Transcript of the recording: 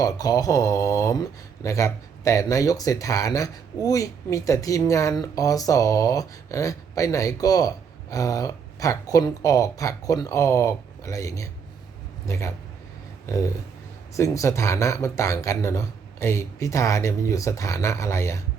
อดขอหอมนะครับ แต่นายกเศรษฐานะ อุ้ยมีแต่ทีมงานอสนะไปไหนก็ ผลักคนออกผลักคนออกอะไรอย่างเงี้ย นะครับ ซึ่งสถานะมันต่างกันนะเนาะไอ้พิธาเนี่ยมันอยู่สถานะอะไรอะ